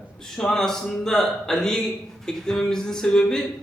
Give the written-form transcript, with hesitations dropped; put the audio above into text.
Şu an aslında Ali'yi eklememizin sebebi